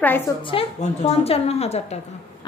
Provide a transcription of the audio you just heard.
Price হচ্ছে 55,000 টাকা।